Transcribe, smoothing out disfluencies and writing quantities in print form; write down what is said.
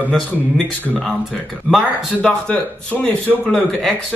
Had net zo goed niks kunnen aantrekken. Maar ze dachten, Sonny heeft zulke leuke exen.